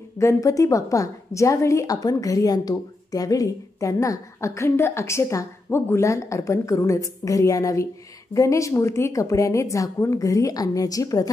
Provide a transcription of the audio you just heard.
गणपती बाप्पा ज्यावेळी आपण घरी आणतो त्यावेळी त्यांना अखंड अक्षता व गुलाल अर्पण करूनच घरी आणावी. गणेश मूर्ती कपड्याने झाकून घरी आणण्याची प्रथा.